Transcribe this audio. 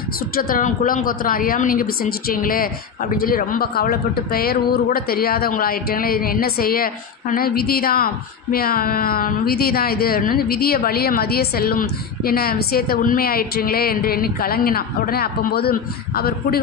சுற்றத்தரம் குலங்கோத்திரம் அறியாமல் நீங்கள் இப்படி செஞ்சிட்டீங்களே அப்படின்னு சொல்லி ரொம்ப கவலைப்பட்டு பெயர் ஊர் கூட தெரியாதவங்களாயிட்டீங்களே, இது என்ன செய்ய, ஆனால் விதி தான், விதி தான் இது, விதியை வலிய மதிய செல்லும் என்ன விஷயத்தை உண்மையாயிற்றீங்களே என்று எண்ணி கலங்கினான். உடனே அப்போம்போது அவர் குடி.